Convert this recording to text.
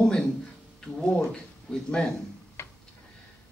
Women to work with men.